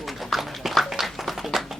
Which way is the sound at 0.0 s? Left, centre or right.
Centre.